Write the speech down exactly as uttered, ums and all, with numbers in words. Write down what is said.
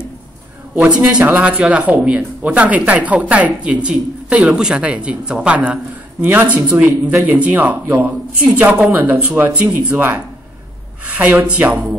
我今天想要让它聚焦在后面，我当然可以戴透戴眼镜，但有人不喜欢戴眼镜，怎么办呢？你要请注意，你的眼睛哦有聚焦功能的，除了晶体之外，还有角膜。